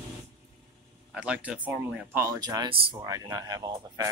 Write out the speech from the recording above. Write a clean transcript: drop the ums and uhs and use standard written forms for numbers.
I'd like to formally apologize for I did not have all the facts.